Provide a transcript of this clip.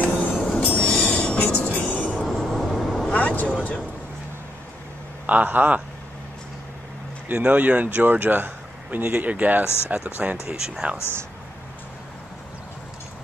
Hi, Georgia. Aha. You know you're in Georgia when you get your gas at the Plantation House.